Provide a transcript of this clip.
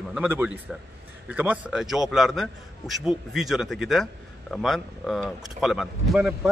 Nima deb o'ylaysizlar? Iltimos, javoblarni ushbu videoni tagida man kutib qolaman. Mana.